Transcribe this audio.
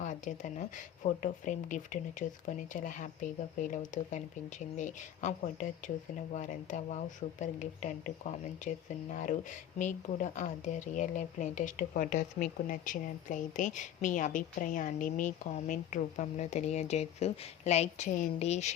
ఆద్య తన photo frame గిఫ్ట్ను చూసుకొని చాలా హ్యాపీగా ఫీల్ అవుతూ కనిపించింది. ఆ ఫోటో చూసిన వారంతా wow super gift అంటూ కామెంట్ చేస్తున్నారు. మీకు కూడా ఆద్య real life latest photos మీకు నచ్చినట్లయితే మీ అభిప్రాయాన్ని మీ కామెంట్ రూపంలో తెలియజేస్తూ లైక్ చేయండి.